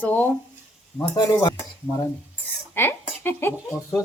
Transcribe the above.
तो मसालो मरानी. असो.